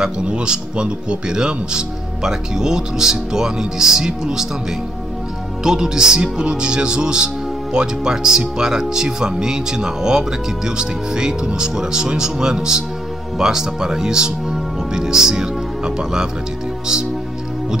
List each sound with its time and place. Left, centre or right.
0.0 s speech: right